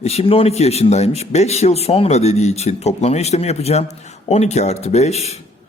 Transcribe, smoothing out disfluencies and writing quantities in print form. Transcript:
Şimdi 12 yaşındaymış. 5 yıl sonra dediği için toplama işlemi yapacağım. 12 artı 5.